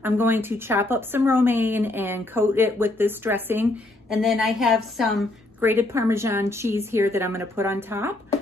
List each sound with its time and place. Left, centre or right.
0.0 s a woman's voice: centre